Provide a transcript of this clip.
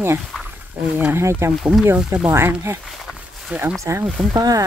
Nhà. Thì hai chồng cũng vô cho bò ăn ha. Rồi ông xã mình cũng có.